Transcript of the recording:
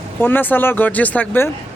ওন্না সালোয়ার গর্জিয়াস থাকবে।